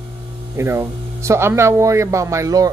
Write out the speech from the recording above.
You know, so I'm not worried about my